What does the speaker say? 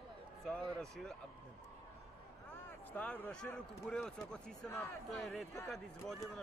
Šta Raširu Kukurevac ovako sisama, to je retko kad izvodljivo.